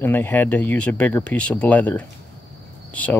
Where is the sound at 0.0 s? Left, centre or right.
Centre.